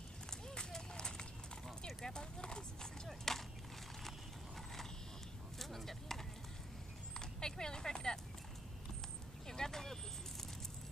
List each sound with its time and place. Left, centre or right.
0.3 s run: centre
1.9 s horse: centre
3.1 s horse: centre
5.6 s chopping: centre
7.2 s a sound: centre
9.5 s a sound: centre